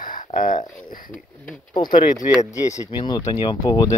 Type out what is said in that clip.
Полторы, две, 10 минут они вам погоды.